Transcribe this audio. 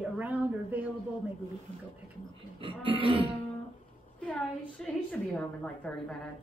Around or available? Maybe we can go pick him up later. Yeah, he should be home in like 30 minutes.